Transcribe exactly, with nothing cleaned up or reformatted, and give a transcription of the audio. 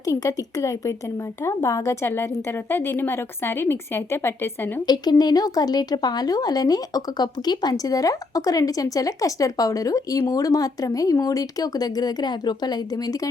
ఇంకా తిక్కుగా అయిపోయింది అనమాట. బాగా చల్లారిన తర్వాత దీన్ని మరొకసారి మిక్సీ అయితే పట్టేశాను. ఇక్కడ నేను ఒక అర లీటర్ పాలు, అలానే ఒక కప్పుకి పంచదార, ఒక రెండు చెంచాల కస్టర్డ్ పౌడరు, ఈ మూడు మాత్రమే. ఈ మూడింటికి ఒక దగ్గర దగ్గర యాభై రూపాయలు అవుతుంది. ఎందుకంటే.